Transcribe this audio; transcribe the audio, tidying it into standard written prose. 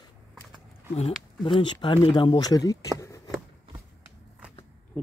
Mana birinchi parnikdan boshladik.